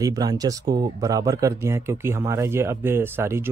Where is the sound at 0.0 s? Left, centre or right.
Centre.